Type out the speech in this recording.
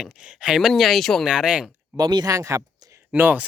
ให้มันใหญ่ช่วงหน้าแล้งบ่มีทางครับ นอก